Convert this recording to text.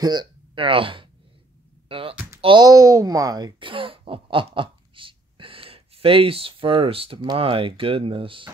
Oh my gosh. Face first, my goodness.